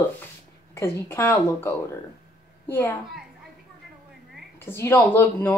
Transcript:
Because you kind of look older. Yeah. Because you don't look normal.